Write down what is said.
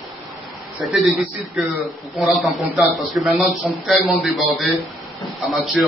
C'était difficile pour qu'on rentre en contact parce que maintenant nous sommes tellement débordés en matière.